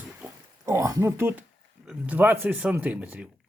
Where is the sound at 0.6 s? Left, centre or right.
Right.